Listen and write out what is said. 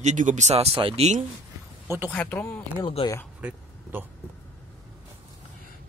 Dia juga bisa sliding. Untuk headroom ini lega ya, Frit. Tuh.